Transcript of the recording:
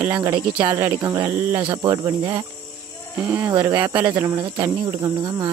எல்லாம் கிடைக்கி சாலரை அடிக்கவங்க எல்லாம் சப்போர்ட் பண்ணிதான். ஒரு வேப்பால தர முடியுங்க, தண்ணி கொடுக்க முடியுங்க.